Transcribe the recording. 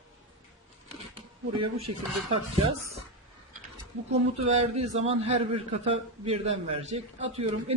Buraya bu şekilde takacağız. Bu komutu verdiği zaman her bir kata birden verecek. Atıyorum en